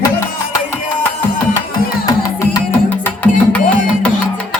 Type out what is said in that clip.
போறாரையா. சீரும் சிங்கமே.